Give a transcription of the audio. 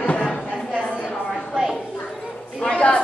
All right.